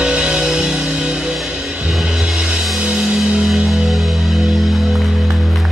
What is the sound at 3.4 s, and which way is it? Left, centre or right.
Music, centre.